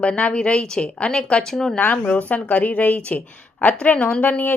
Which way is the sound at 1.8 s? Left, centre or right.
Left.